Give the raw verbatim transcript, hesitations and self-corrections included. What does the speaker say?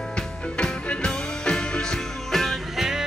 And those who run.